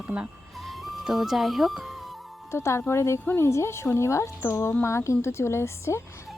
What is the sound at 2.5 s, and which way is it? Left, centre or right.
A woman's voice, left.